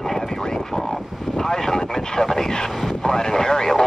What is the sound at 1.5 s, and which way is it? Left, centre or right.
Vehicle, centre.